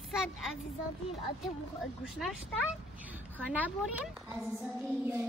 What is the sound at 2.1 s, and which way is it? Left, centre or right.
Speech, centre.